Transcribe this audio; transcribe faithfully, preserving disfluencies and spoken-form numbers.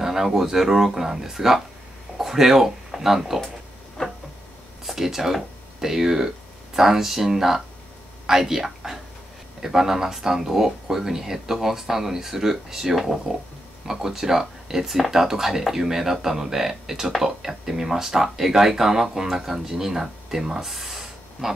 ななごゼロろくなんですが、これをなんとつけちゃうっていう斬新なアイディア。バナナスタンドをこういう風にヘッドホンスタンドにする使用方法。まあ、こちら、え ツイッター とかで有名だったので、えちょっとやってみました。え外観はこんな感じになってます。まあ、